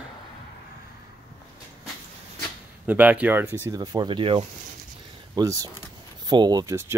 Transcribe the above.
The backyard, if you see the before video, was full of just